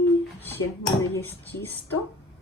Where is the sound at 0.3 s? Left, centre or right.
Centre.